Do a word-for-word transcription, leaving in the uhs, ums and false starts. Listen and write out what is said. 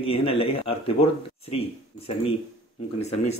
نيجي هنا نلاقيها artboard ثلاثة، نسميه ممكن نسميه.